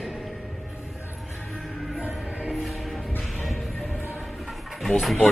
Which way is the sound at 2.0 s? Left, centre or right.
Right.